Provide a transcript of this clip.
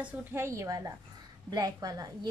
Suit है ये वाला ब्लैक वाला, ये।